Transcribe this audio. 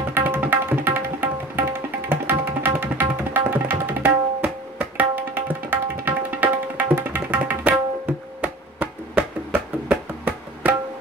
(no speech)